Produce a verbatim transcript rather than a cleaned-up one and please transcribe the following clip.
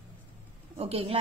ஓகேங்களா?